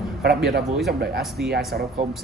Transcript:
Và đặc biệt là với dòng đẩy RCT 2650.